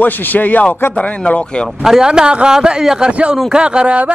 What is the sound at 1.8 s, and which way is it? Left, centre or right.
A man's voice, centre.